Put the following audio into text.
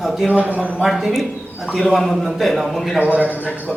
ನಾವು ತೀರ್ಮಾನವನ್ನು ಮಾಡ್ತೀವಿ. ಆ ತೀರ್ಮಾನದಂತೆ ನಾವು ಮುಂದಿನ ಹೋರಾಟವನ್ನು ಇಟ್ಕೋಬೇಕು.